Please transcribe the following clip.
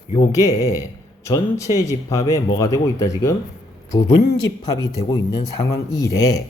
요게 전체 집합에 뭐가 되고 있다 지금? 부분 집합이 되고 있는 상황이래.